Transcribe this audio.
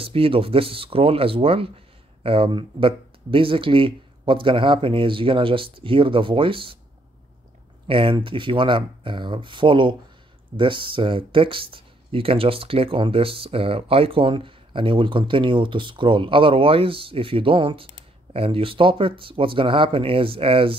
Speed of this scroll as well. But basically what's going to happen is you're going to just hear the voice, and if you want to follow this text, you can just click on this icon and it will continue to scroll. Otherwise, if you don't and you stop it, what's going to happen is as